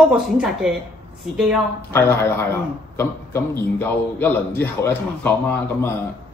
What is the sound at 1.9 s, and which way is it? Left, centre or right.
A man's voice, centre.